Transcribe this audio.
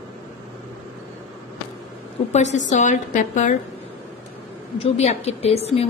ऊपर से salt, paper जो भी आपके टेस्ट में।